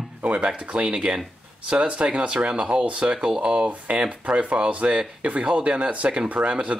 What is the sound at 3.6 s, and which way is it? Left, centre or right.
Speech, right.